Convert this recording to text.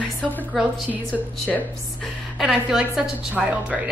Myself a grilled cheese with chips, and I feel like such a child right